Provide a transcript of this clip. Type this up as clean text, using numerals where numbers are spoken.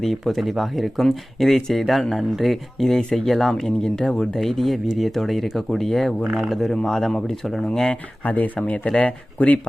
இப்போ தெளிவாக இருக்கும். இதை செய்தால் நன்று, இதை செய்யலாம் என்கின்ற ஒரு தைரிய வீரியத்தோடு இருக்கக்கூடிய ஒரு நல்லதொரு மாதம் அப்படின்னு சொல்லணுங்க. அதே சமயத்தில் குறிப்பாக.